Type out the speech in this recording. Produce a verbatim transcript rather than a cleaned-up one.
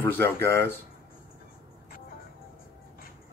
Out, guys.